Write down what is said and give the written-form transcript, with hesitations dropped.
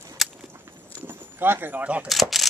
Cock it. Cock it.